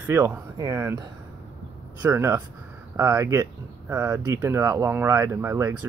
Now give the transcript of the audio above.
Feel. And sure enough, I get deep into that long ride and my legs are